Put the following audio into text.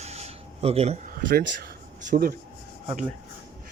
ఓకేనా ఫ్రెండ్స్? చూడు అట్లే.